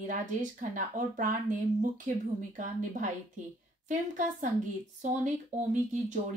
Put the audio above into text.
राजेश खन्ना और प्राण ने मुख्य भूमिका निभाई थी। फिल्म का संगीत सोनिक ओमी की जोड़ी।